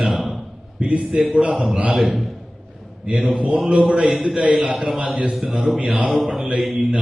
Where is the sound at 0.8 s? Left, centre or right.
Right.